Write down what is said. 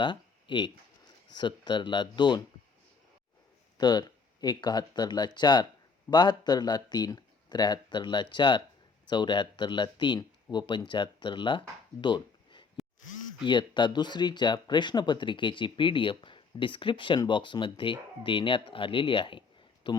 1, 70ला 2, तर 71ला 4, 72ला 3, 73ला 4, 74ला 3 व 75ला 2. इयत्ता दुसरीच्या प्रश्नपत्रिकेची PDF description बॉक्समध्ये देण्यात आलेली आहे.